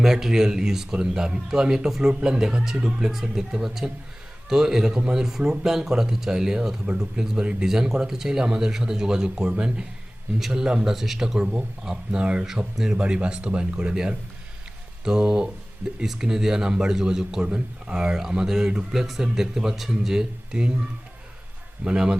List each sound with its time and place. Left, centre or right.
0.0 s speech: centre
12.5 s speech: centre
21.8 s speech: centre